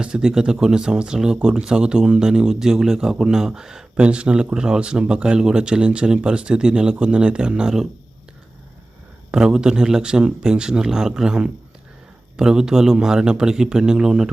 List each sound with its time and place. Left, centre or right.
0.0 s speech: centre
9.3 s speech: centre